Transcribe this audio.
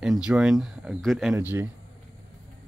Enjoying a good energy.